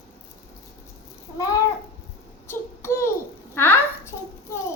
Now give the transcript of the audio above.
Chikki.